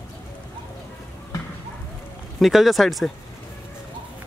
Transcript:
निकल जा साइड से।